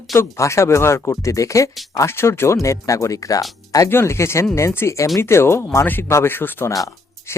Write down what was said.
ভাষা ব্যবহার করতে দেখে আশ্চর্য নেট নাগরিকরা। একজন লিখেছেন, ন্যান্সি এমনিতেও মানসিকভাবে সুস্থ না। সে